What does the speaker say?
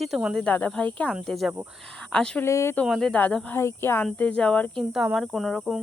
তোমাদের দাদাভাইকে আনতে যাব। আসলে তোমাদের দাদাভাইকে আনতে যাওয়ার কিন্তু আমার কোনো রকম।